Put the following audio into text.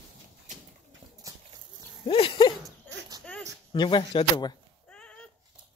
你喂，叫这喂。